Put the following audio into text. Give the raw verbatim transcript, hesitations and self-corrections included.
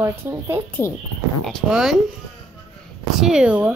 fourteen, fifteen. That's one, two.